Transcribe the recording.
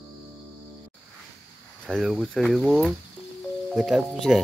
잘 놀고 있어, 일부? 왜 딸꾹질해?